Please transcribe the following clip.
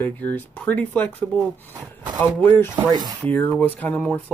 Figures pretty flexible. I wish right here was kind of more